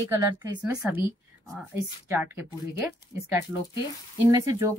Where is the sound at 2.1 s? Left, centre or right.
Centre.